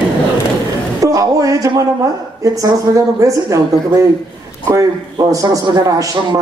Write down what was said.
તો આવો એ જમાનામાં એક સરસ મજાનો મેસેજ આવતો કે ભાઈ કોઈ સરસ મજાના આશ્રમમાં.